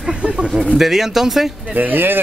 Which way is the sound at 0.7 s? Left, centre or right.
Centre.